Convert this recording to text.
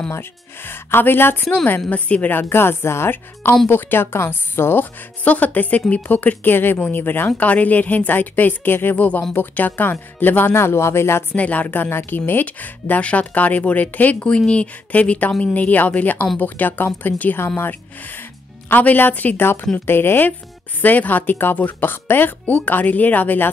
Համար։ Ավելացնում եմ մսի վրա գազար, ամբողջական սոխ, սոխը տեսեք մի փոքր կեղև ունի վրան, կարելի էր հենց այդպես կեղևով ամբողջական լվանալ ու ավելացնել արգանակի մեջ, դա շատ կարևոր է թե գույնի, թե վիտամինների ավելի ամբողջական փնջի համար։ Ավելացրի դափնու տերև, սև հատիկավոր պղպեղ ու կարելի էր ավելացնել։